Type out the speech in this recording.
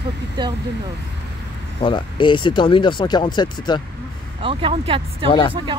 Peter Denov. Voilà. Et c'était en 1947, c'est ça? En 44, c'était Voilà. en 1944.